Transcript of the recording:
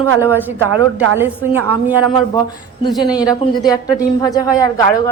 ভালোবাসি। গাঢ় ডালের সঙ্গে আমি আর আমার বর দুজনে এরকম যদি একটা ডিম ভাজা হয় আর গাঢ়।